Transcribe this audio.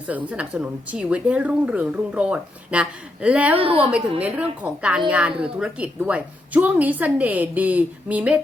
เสริมสนับสนุนชีวิตให้รุ่งเรืองรุ่งโรจน์นะแล้วรวมไปถึงในเรื่องของการงานหรือธุรกิจด้วย ช่วงนี้เสน่ห์ดีมีเมต